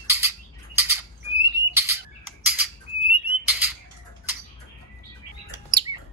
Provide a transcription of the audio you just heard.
(no speech)